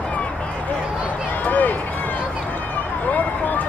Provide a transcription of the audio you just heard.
Hey, for all the